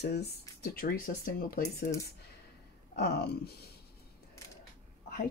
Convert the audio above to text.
Stitcherista single places. I